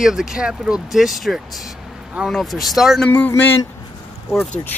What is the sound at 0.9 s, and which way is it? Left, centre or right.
Speech, centre.